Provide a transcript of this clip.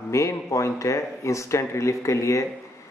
Main point है instant relief के लिए।